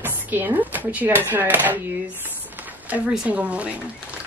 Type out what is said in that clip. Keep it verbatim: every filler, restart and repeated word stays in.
Skin, which you guys know I use every single morning.